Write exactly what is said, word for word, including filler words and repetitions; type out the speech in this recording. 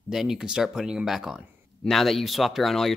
Then you can start putting them back on. Now that you've swapped around all your